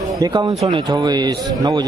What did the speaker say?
5126 નવું.